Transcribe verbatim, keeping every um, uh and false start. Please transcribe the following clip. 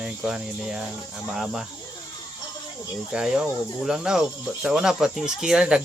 Yung kuhan ini ang ama-ama. Uy kayo, gulang na. Sa una pati iskira.